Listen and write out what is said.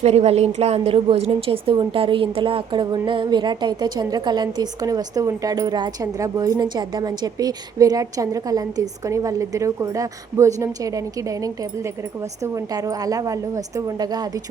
వాళ్ళ ఇంట్లో అందరూ భోజనం చేస్తూ ఉంటారు. ఇంతలో అక్కడ ఉన్న విరాట్ అయితే చంద్రకళను తీసుకొని వస్తూ ఉంటాడు. రా చంద్ర, భోజనం చేద్దామని చెప్పి విరాట్ చంద్రకళను తీసుకొని వాళ్ళిద్దరూ కూడా భోజనం చేయడానికి డైనింగ్ టేబుల్ దగ్గరకు వస్తూ ఉంటారు. అలా వాళ్ళు వస్తూ ఉండగా అది.